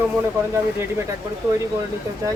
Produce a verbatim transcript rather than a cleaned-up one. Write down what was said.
মনে করেন যে আমি রেডিমেড একবারে তৈরি করে নিতে চাই।